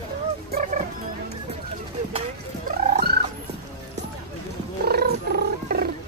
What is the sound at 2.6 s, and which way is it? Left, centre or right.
Speech, right.